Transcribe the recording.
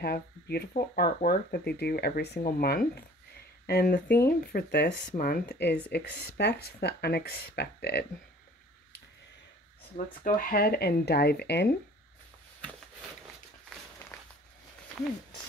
Have beautiful artwork that they do every single month. And the theme for this month is Expect the Unexpected. So let's go ahead and dive in. All right.